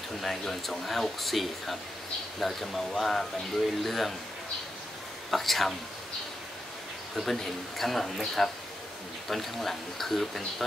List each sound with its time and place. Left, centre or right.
0.2 s speech: centre
5.3 s speech: centre
7.2 s speech: centre